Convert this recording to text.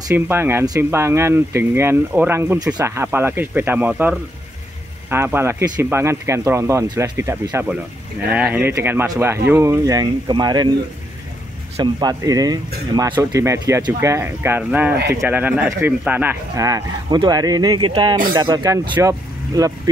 Simpangan dengan orang pun susah, apalagi sepeda motor, apalagi simpangan dengan tronton, jelas tidak bisa bolo. Nah, ini dengan Mas Wahyu yang kemarin sempat ini masuk di media juga karena di jalanan es krim tanah. Nah, untuk hari ini kita mendapatkan job lebih.